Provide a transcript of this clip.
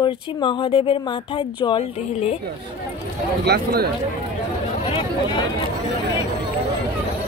করছি মহাদেবের মাথায় জল ঢেলে। গ্লাস তোলা যায়।